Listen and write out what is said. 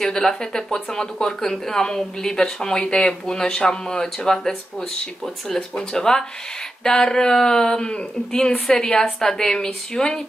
Eu de la fete pot să mă duc oricând, am un liber și am o idee bună și am ceva de spus și pot să le spun ceva, dar din seria asta de emisiuni.